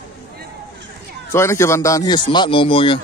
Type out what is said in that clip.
Choi na kivan dan hi smart mong mong e.